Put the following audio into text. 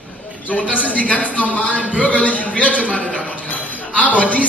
So, und das sind die ganz normalen bürgerlichen Werte, meine Damen und Herren. Aber die